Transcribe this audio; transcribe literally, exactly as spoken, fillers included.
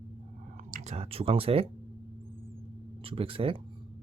자, 주광색, 주백색.